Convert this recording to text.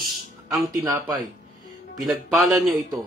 Ang tinapay. Pinagpala niya ito.